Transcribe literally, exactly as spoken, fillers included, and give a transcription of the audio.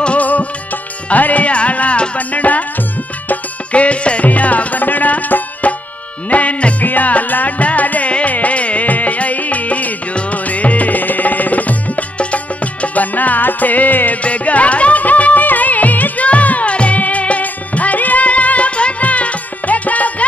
हरियाला बनना केसरिया बनना ने नकिया लाडा रे आई जोरे बना थे बेगा।